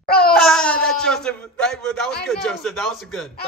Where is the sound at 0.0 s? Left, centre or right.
Left.